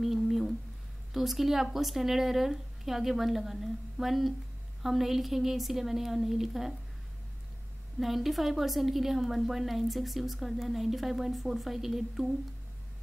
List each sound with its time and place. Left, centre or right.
0.0 s a sound: centre
1.1 s a woman's voice: centre
8.0 s a woman's voice: centre